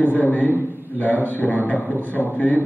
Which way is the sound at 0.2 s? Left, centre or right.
Left.